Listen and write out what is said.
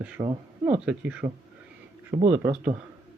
Що? Ну, це ті, що були, просто.